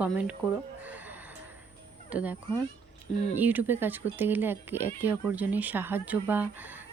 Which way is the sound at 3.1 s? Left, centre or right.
Centre.